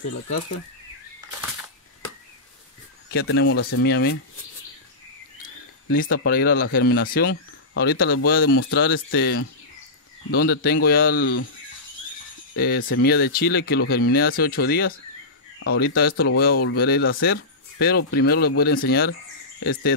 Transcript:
De la casa. Aquí ya tenemos la semilla, miren, lista para ir a la germinación. Ahorita les voy a demostrar donde tengo ya el semilla de chile que lo germiné hace 8 días. Ahorita esto lo voy a volver a ir a hacer, pero primero les voy a enseñar.